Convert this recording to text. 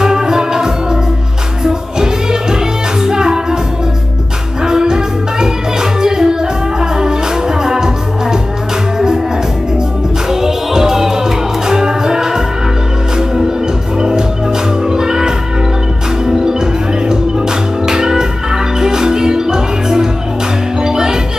Don't even try. I'm not buying into your lies. I can't keep waiting, waiting.